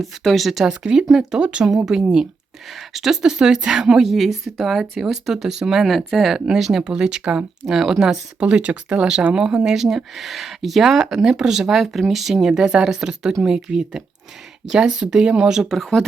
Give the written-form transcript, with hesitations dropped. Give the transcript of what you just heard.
В той же час квітне, то чому би й ні? Що стосується моєї ситуації, ось тут ось у мене це нижня поличка, одна з поличок стелажа мого нижня. Я не проживаю в приміщенні, де зараз ростуть мої квіти. Я сюди можу приходити.